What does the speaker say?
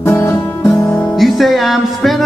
You say I'm spinning.